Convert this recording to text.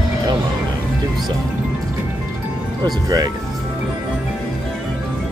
Come on now, do something. Where's the dragon?